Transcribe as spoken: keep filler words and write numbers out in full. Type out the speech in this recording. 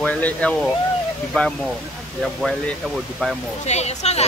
Boile ɛwɔ Dubai Mall. Yɛ boile ɛwɔ Dubai Mall.